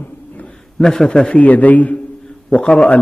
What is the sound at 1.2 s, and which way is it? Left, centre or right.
Speech, left.